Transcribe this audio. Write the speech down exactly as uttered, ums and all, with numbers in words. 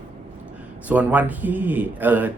ส่วนวันที่เออ